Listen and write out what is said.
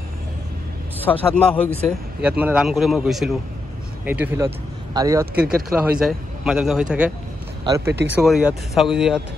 6-7 মাহ হৈ গৈছে ইয়াত মানে ৰান কৰি মই গৈছিলোঁ এইটো ফিল্ডত। আৰু ইয়াত ক্ৰিকেট খেলা হৈ যায়, মাজে মাজে হৈ থাকে আৰু প্ৰেক্টিচো কৰে ইয়াত। চাওক যে ইয়াত।